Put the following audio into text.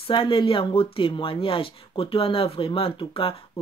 Osaleli yango témoignage kote wana vraiment, en tout cas.